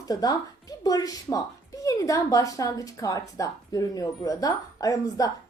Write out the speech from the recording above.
Haftada bir barışma, bir yeniden başlangıç kartı da görünüyor burada. Aramızda.